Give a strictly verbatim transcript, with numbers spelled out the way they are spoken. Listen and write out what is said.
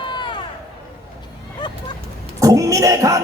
국민의 간.